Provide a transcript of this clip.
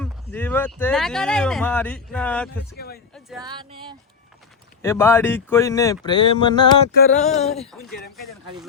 જીવતે ના કરાય ને. જીવ મારી નાખ. જાને. એ બાડી કોઈને પ્રેમ ના કરાય.